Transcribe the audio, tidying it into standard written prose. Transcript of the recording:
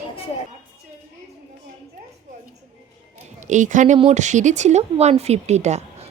এইখানে মোট সিঁড়ি ছিল 150টা।